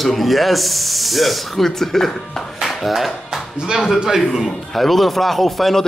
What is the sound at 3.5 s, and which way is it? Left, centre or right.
Speech, right.